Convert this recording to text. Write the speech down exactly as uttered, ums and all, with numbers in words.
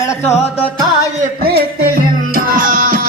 ಬೆಳೆಸೋದು ತಾಯಿ ಪ್ರೀತಿಲಿಂದ.